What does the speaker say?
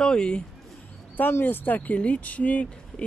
Stoi. Tam jest taki licznik.